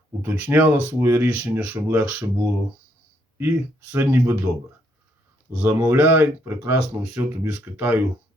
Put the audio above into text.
Уточняла своє рішення, щоб легше було. І все ніби добре. Замовляй, прекрасно, все тобі з Китаю.